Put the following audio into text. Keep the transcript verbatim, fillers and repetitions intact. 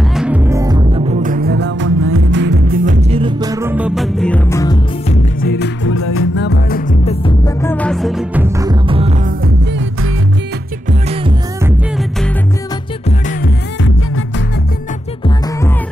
புதையலா ஒன்ன நெஞ்சில் வச்சிருப்பேன் ரொம்ப பத்திரமா. சின்ன சிரிப்புல என்ன வளைச்சிட்ட குத்தன வாசலுக்கு ஈரமா.